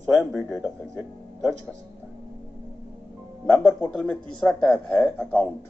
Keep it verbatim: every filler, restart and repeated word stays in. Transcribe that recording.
स्वयं भी date of exit दर्ज कर सकता है। मेंबर पोर्टल में तीसरा टैब है अकाउंट।